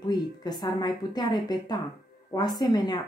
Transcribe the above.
Că s-ar mai putea repeta o asemenea.